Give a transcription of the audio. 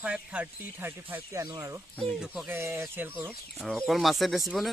5, 30, 35কে আনো আৰু 200কে চেল কৰোঁ। আৰু অকল মাছে বেচিবনে?